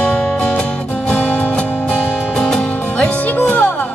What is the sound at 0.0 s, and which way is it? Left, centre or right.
Music, centre.